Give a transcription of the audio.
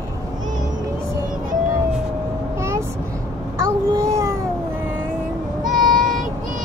Yes.